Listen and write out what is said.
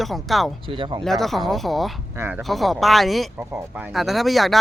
จ้าของเก่า ชื่อเจ้าของ แล้วเจ้าของเขาขอ เจ้า เขาขอป้ายนี้ เขาขอป้าย แต่ถ้าพี่อยากได้